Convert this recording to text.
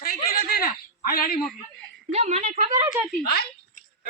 થઈ ગઈ નથી ને? હાલ હાલી મોકલી. જો મને ખબર જ હતી. હાલ.